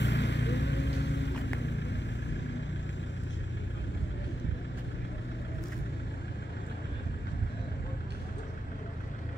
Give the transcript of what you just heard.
(no speech)